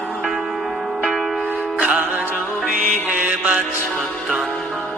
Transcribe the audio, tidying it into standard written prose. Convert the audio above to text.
가족 위해 바쳤던.